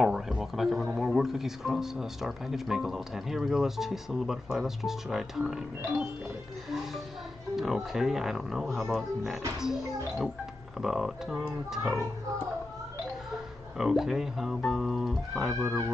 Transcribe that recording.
Alright, welcome back everyone to more Word Cookies Cross Star Package, Mega Level 10. Here we go, let's chase the little butterfly. Let's just try time. Got it. Okay, I don't know. How about net? Nope. How about toe? Okay, how about five-letter word?